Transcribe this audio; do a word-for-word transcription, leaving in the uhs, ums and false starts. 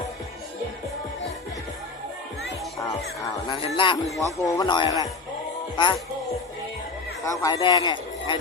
อ้าวอ้าวนั่นเห็นหน้ามันหัวโผล่มาหน่อยนะ ฮะ ทางฝ่ายแดงเนี่ย